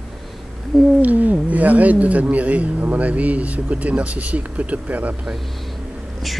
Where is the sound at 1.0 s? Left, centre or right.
Right.